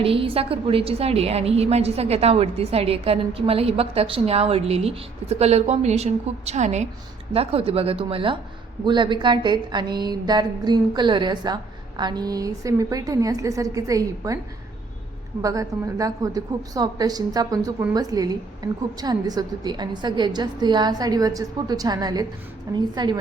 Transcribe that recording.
ही साखरपुड्याची साडी आहे आणि ही माझी सगळ्यात आवडती साडी आहे, कारण की मला ही बघता क्षणी आवडलेली. त्याचं कलर कॉम्बिनेशन खूप छान आहे. दाखवते बघा तुम्हाला. गुलाबी काठ आहेत आणि dark green colour आहे असा आणि सेमी पैठणी असल्यासारखीच आहे ही पण. बघा, तुम्हाला दाखवते. खूप सॉफ्ट अशी चापून चुपून बसलेली आणि खूप छान दिसत होती आणि सगळ्यात जास्त या साडीवरचेच फोटो छान आलेत आणि ही साडी.